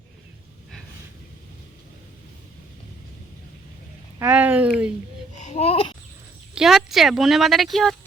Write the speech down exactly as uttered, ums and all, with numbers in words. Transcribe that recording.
এই কি হচ্ছে বনে বাজারে? কি হচ্ছে?